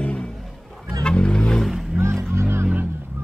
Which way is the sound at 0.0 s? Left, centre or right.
Left.